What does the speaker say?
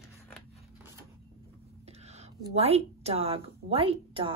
White dog, white dog.